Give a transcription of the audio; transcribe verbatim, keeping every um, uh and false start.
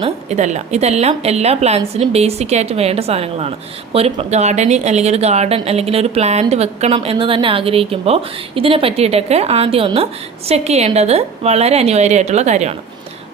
ഇതെല്ലാം. ഇതെല്ലാം എല്ലാ പ്ലാന്റ്സിനും ബേസിക്കായിട്ട് വേണ്ട സാധനങ്ങളാണ്. ഒരു ഗാർഡനിങ് അല്ലെങ്കിൽ ഒരു ഗാർഡൻ അല്ലെങ്കിൽ ഒരു പ്ലാന്റ് വെക്കണം എന്ന് തന്നെ ആഗ്രഹിക്കുമ്പോൾ ഇതിനെ പറ്റിയിട്ടൊക്കെ ആദ്യം ഒന്ന് ചെക്ക് ചെയ്യേണ്ടത് വളരെ അനിവാര്യമായിട്ടുള്ള കാര്യമാണ്.